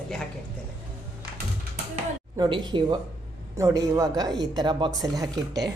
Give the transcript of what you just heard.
ಹಾಕಿಡ್ತೇನೆ. ನೋಡಿ, ಇವಾಗ ಈ ಥರ ಬಾಕ್ಸಲ್ಲಿ ಹಾಕಿಟ್ಟೆ.